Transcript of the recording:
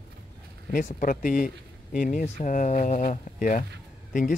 Ini seperti ini ya, tinggi.